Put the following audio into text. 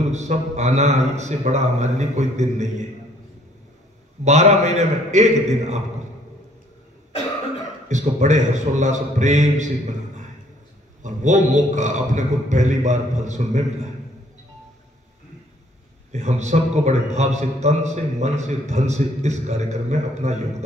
सब आना, इससे बड़ा हमारे लिए कोई दिन नहीं है। 12 महीने में एक दिन आपको इसको बड़े हर्षोल्लास प्रेम से मनाना है और वो मौका अपने को पहली बार फलसूंड में मिला है। हम सबको बड़े भाव से, तन से, मन से, धन से इस कार्यक्रम में अपना योगदान।